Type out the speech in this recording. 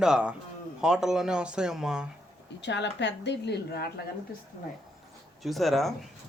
హోటల్లోనే వస్తాయమ్మా. చాలా పెద్ద ఇడ్లీలు రా, అట్లా కనిపిస్తున్నాయి. చూసారా?